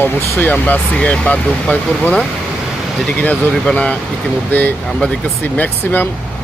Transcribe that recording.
অবশ্যই আমরা সিগারেট বা ধূমপান করব না, যেটি কিনা জরিমানা ইতিমধ্যে আমরা দেখতেছি ম্যাক্সিমাম।